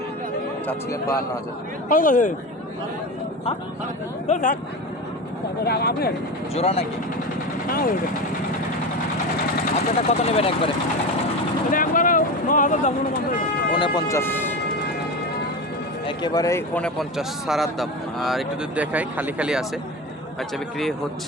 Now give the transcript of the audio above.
চাচ্ছিলেন 52,000। কত আছে? হ্যাঁ, থাক। তারপরে আপনি জোড়া নাকি? হ্যাঁ, ওইটা। আপনারটা কত নেবেন একবারে? এটা একবারে 9,000 দাম, 49। 49, একেবারেই 49 সারার দাম। আর একটু যদি দেখাই, খালি খালি আছে, বাচ্চা বিক্রি হচ্ছে।